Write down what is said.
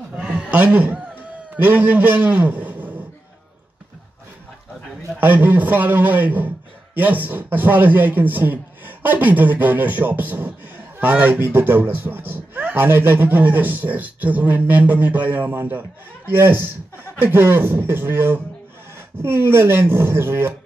And ladies and gentlemen, I've been far and wide. Yes, as far as the eye can see. I've been to the Gurner shops and I've been to Dowlas Flats. And I'd like to give you this to remember me by, Amanda. Yes, the girth is real. The length is real.